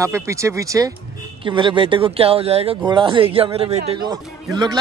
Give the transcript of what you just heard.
यहाँ पे पीछे पीछे कि मेरे बेटे को क्या हो जाएगा, घोड़ा ले गया मेरे बेटे को। You look.